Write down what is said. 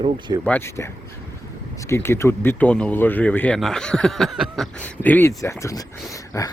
Конструкцію, бачите, скільки тут бетону вложив Гена. Дивіться, тут.